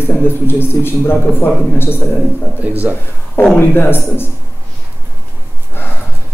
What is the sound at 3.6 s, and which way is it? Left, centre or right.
Speech, left.